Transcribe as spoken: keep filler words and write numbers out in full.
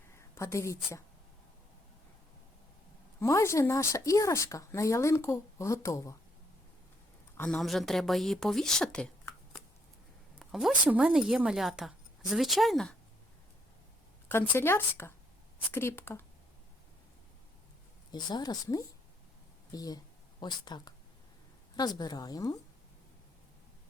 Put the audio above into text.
Подивіться. Майже наша іграшка на ялинку готова. А нам же треба її повішати. Ось у мене є, малята, звичайна канцелярська скріпка. І зараз ми її ось так розбираємо.